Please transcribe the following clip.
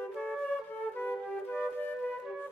(no speech)